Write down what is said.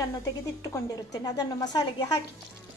ತೆಗೆದಿಟ್ಟುಕೊಂಡಿರುತ್ತೇನೆ, ಅದನ್ನು ಮಸಾಲೆಗೆ ಹಾಕಿ.